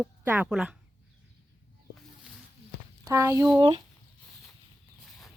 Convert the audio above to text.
จ้าพุ่นละ ทาอยู่